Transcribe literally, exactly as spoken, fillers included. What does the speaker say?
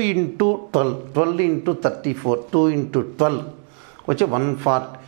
Into twelve twelve into thirty four two into twelve వచ్చి one forty.